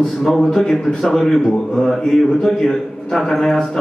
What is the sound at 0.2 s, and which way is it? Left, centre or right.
A man's voice, centre.